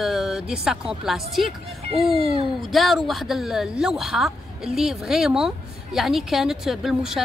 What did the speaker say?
Des sacs en plastique، وداروا واحد اللوحة اللي vraiment يعني كانت بالمشاركة.